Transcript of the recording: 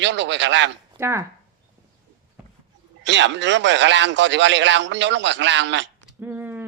โยนลงไปข้างล่าง จ้า เนี่ยมันโยนไปข้างล่าง ก็ถือว่าเลขล่างมันโยนลงไปข้างล่างไหม